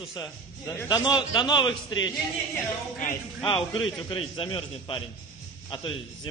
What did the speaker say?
До новых встреч. Не-не-не, укрыть, укрыть. А, укрыть, укрыть, замерзнет парень. А то зима.